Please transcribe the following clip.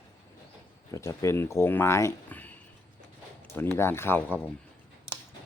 ก็จะเป็นโครงไม้ ตัวนี้ด้านเข้าครับผม